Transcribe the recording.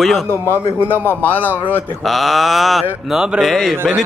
Ah, no mames, una mamada, bro. Este juego. Ah. No, pero ey, ven.